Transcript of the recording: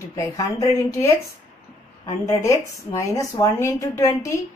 Multiply 100 into x, 100x minus 1 into 20.